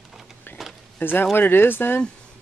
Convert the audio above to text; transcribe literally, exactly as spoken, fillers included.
Is that what it is then?